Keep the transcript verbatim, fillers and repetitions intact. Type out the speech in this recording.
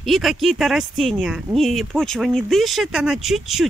И какие-то растения. Не, почва не дышит, она чуть-чуть.